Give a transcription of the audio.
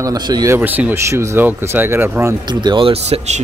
I'm gonna show you every single shoe though, because I gotta run through the other section.